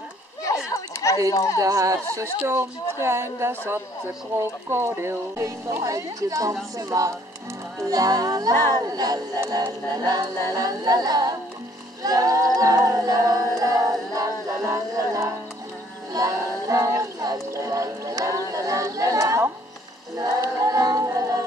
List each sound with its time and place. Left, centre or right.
0.7 s chatter: left
1.3 s speech: left
1.6 s speech: right
6.8 s a capella: right
10.0 s music: right
12.0 s singing: right
16.1 s speech: right
20.2 s a capella: right